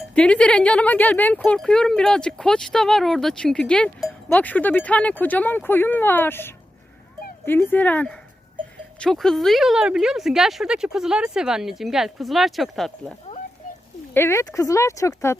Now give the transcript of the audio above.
Deniz Eren yanıma gel, ben korkuyorum birazcık. Koç da var orada çünkü, gel. Bak şurada bir tane kocaman koyun var. Deniz Eren. Çok hızlı yiyorlar biliyor musun? Gel şuradaki kuzuları sev anneciğim. Gel, kuzular çok tatlı. Evet, kuzular çok tatlı.